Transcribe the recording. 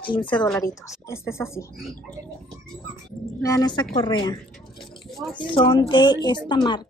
15 dolaritos. Este es así. Vean esa correa. Son de esta marca.